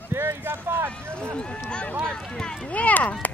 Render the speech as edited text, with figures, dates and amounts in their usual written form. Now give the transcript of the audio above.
There, you got five. Yeah.